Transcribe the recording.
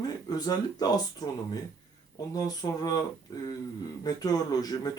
Özellikle astronomi, ondan sonra meteoroloji,